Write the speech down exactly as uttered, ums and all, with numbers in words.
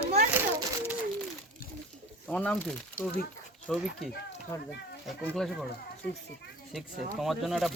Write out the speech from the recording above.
তোমার নাম কি? সৌভিক। সৌভিক কি? আর কোন ক্লাসে পড়ো? সিক্সে। সিক্সে। তোমার জন্য একটা।